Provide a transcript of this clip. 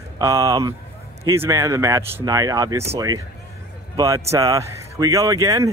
He's man of the match tonight, obviously. But we go again.